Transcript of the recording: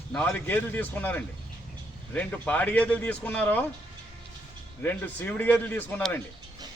4 గేదెలు తీసుకున్నారండి. 2 పాడి గేదెలు తీసుకున్నారు, 2 సీమిడి గేదెలు తీసుకున్నారండి.